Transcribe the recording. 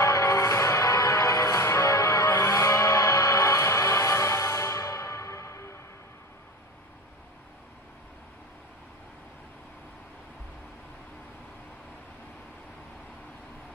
(no speech)